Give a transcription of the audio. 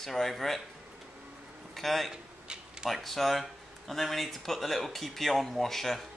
Over it, okay, like so, and then we need to put the little keepy on washer.